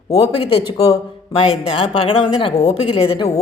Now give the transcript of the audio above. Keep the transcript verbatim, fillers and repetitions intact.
ఓపిక తెచ్చుకో, మా పగడం ఉంది, నాకు ఓపిక లేదంటే.